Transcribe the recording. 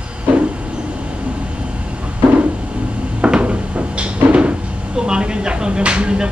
또 만약에 약간 그냥 불린다.